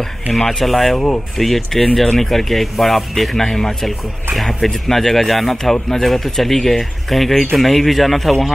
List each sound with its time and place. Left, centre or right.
0.3 s speech: centre
0.9 s speech: centre
1.4 s speech: centre